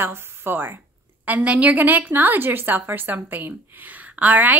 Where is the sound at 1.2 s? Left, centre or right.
Right.